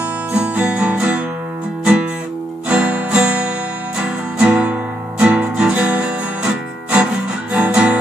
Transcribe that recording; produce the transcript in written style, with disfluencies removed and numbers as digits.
(no speech)